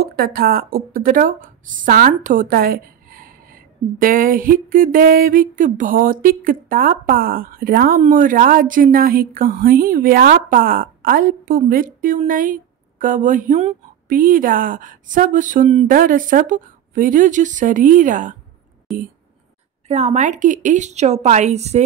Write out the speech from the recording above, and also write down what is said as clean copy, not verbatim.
तथा उपद्रव शांत होता है। दैहिक दैविक भौतिक तापा, राम राज नहीं कहीं व्यापा। अल्प मृत्यु नहीं कबहूँ पीरा, सब सुंदर सब विरुज शरीरा। रामायण की इस चौपाई से।